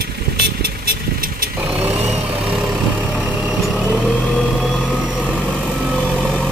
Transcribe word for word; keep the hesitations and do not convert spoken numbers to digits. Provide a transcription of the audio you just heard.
(no speech)